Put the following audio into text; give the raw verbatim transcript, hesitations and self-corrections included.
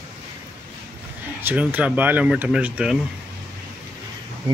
Chegando no trabalho, o amor tá me ajudando.